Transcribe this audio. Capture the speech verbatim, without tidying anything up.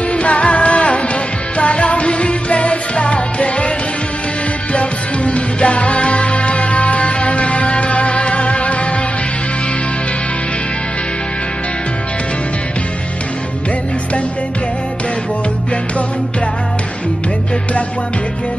Mano para huir de esta terrible oscuridad. En el instante en que te volví a encontrar, mi mente trajo a mí aquel